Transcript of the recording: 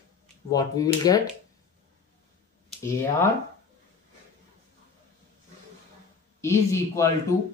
What we will get? AR is equal to